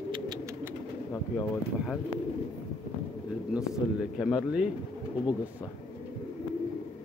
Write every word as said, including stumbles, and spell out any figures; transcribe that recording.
ذاك أول فحل بنص الكمرلي وبقصة.